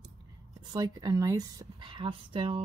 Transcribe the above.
It's like a nice pastel.